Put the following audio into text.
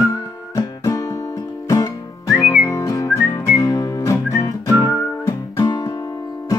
(no speech)